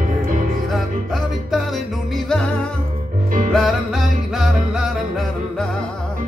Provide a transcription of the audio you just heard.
En unidad, amistad en unidad. La la la la la la la la.